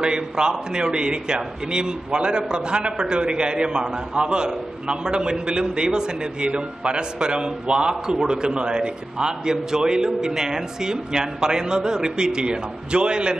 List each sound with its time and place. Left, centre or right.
0.0 s a man's voice: right